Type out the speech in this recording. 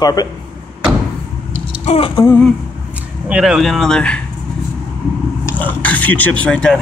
Carpet. Look at that, we got another few chips right down